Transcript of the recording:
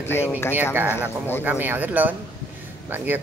Nãy mình nghe cả là có một cá mèo rất lớn. Bạn kia.